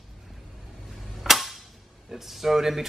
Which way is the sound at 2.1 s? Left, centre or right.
Centre.